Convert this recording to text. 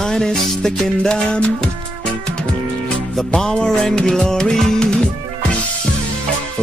Thine is the kingdom, the power and glory.